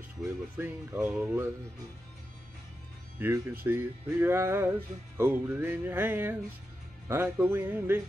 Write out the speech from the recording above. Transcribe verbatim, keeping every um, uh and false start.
With a thing called love. You can see it with your eyes and hold it in your hands, like the wind.